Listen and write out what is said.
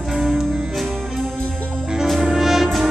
(no speech)